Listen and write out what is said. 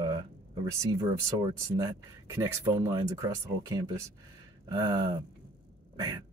a receiver of sorts, and that connects phone lines across the whole campus. Man.